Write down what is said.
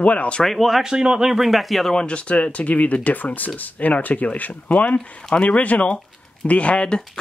What else, right? Well, actually, you know what? Let me bring back the other one just to give you the differences in articulation. One, on the original, the head